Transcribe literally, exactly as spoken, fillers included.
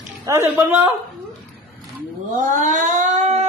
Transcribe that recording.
Ah, cellphone mo? Wow!